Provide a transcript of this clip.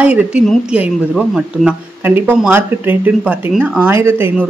1150 ரூபா மட்டும்தான். கண்டிப்பாக மார்க்கெட் ரேட்டுன்னு பார்த்தீங்கன்னா 1500.